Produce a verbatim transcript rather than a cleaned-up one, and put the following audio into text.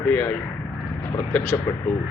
പ്രത്യക്ഷപ്പെട്ടു.